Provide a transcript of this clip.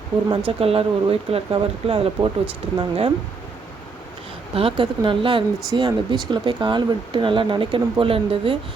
ஒரு மஞ்சள் கலர் ஒரு white colour cover இருக்குல்ல, அதில் போட்டு வச்சுட்டு இருந்தாங்க. பார்க்கறதுக்கு நல்லா இருந்துச்சு. அந்த பீச்சுக்குள்ளே போய் கால் விட்டு நல்லா நனைக்கணும் போல் இருந்தது.